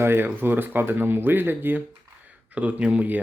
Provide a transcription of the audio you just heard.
В розкладеному вигляді. Що тут в ньому є?